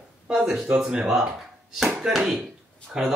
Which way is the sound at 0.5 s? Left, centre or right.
Centre.